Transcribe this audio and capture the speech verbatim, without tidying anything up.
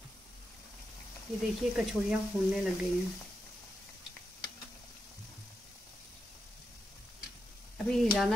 ये देखिए कचौरियाँ फूलने लग गई हैं। अभी हिलाना।